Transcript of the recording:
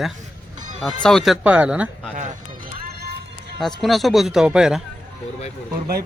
आज चौथ्यात पळाला ना? आज कुणासोबत होता हो पायरा? 4x4.